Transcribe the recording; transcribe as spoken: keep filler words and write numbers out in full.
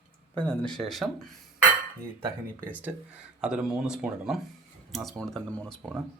പിന്നെ അതിന് ശേഷം ഈ തഹിനി പേസ്റ്റ് അതൊരു മൂന്ന് സ്പൂൺ ഇടണം. ആ സ്പൂണിൽ തന്നെ മൂന്ന് സ്പൂണ്.